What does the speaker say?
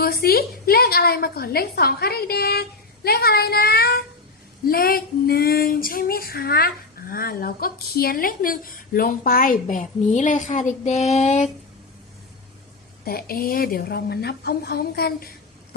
ดูสิเลขอะไรมาก่อนเลข2คะเด็กๆ เลขอะไรนะ เลข1ใช่ไหมคะเราก็เขียนเลข1ลงไปแบบนี้เลยค่ะเด็กๆ แต่เดี๋ยวเรามานับพร้อมๆกัน